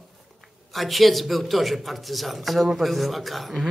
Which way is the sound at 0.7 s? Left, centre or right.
Centre.